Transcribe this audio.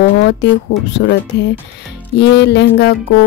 बहुत ही खूबसूरत है। ये लहंगा।